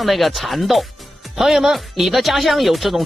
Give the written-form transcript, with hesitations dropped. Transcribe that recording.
那个蚕豆。朋友们，你的家乡有这种？